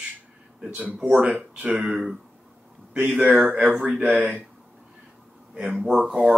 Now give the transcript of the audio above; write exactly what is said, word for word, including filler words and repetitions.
It's important to be there every day and work hard.